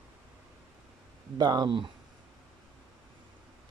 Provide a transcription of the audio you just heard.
Bam.